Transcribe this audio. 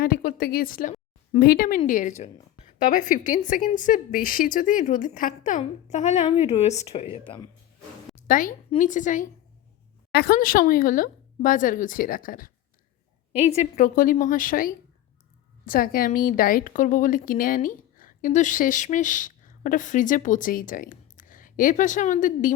হাঁটাহাঁটি করতে গিয়েছিলাম ভিটামিন ডি এর জন্য। তবে 15 সেকেন্ডসের বেশি যদি রোদে থাকতাম তাহলে আমি রোস্ট হয়ে যেতাম, তাই নিচে যাই। এখন সময় হলো বাজার গুছিয়ে রাখার। এই যে ব্রোকলি মহাশয়, যাকে আমি ডায়েট করব বলে কিনে আনি, কিন্তু শেষমেশ ওটা ফ্রিজে পচেই যায়। এর পাশে আমাদের ডিম।